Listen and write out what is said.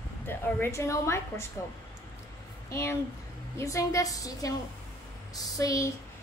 The original microscope. And using this, you can see